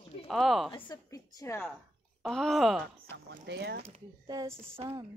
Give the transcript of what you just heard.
Oh. It's a picture. Oh. Someone there. There's the sun.